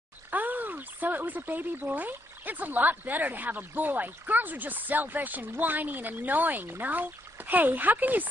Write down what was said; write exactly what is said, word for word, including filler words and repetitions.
Oh, so it was a baby boy? It's a lot better to have a boy. Girls are just selfish and whiny and annoying, you know? Hey, how can you